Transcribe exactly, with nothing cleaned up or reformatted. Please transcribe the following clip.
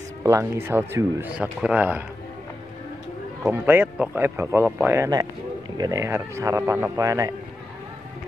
Pelangi salju, sakura. Komplit pokoknya, bakal apa enek. Kene arep sarapan apa enek.